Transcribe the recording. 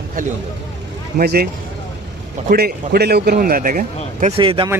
खाली होऊन जातो. म्हणजे खुडे खुडे लवकर होऊन जातं का? कसं आहे दमान?